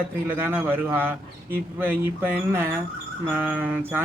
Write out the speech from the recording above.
ராத்திரியில் தானே வருவா. இப்போ என்ன?